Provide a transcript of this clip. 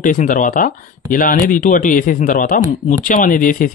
వేసిన తర్వాత ఇలా అనేది ఇటు అటు వేసేసిన తర్వాత ముత్యం అనేది వేసేసి.